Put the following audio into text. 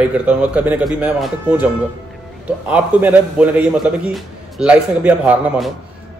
करता हूँ, कभी ना कभी मैं वहाँ तक पहुँच जाऊँगा। तो आपको मेरा बोलने का ये मतलब है कि लाइफ में कभी आप हार ना मानो।